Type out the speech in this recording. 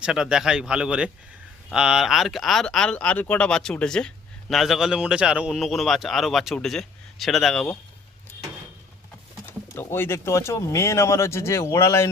সেটা দেখাই ভালো করে। আর আর আর আর আর কটা বাচ্চা উঠেছে, নাজরা কলম উঠেছে, আর অন্য কোনো বাচ্চা আরও বাচ্চা উঠেছে, সেটা দেখাবো। তো ওই দেখতে পাচ্ছ মেন আমার হচ্ছে যে ওড়া লাইন।